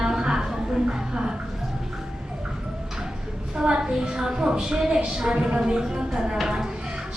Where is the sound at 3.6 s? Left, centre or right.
Centre.